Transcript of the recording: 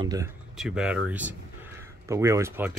To two batteries, but we always plug the